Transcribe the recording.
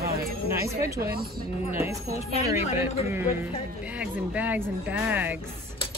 Nice Wedgwood, nice Polish pottery, but bags and bags and bags.